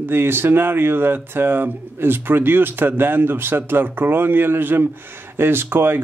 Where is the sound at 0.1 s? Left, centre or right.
Right.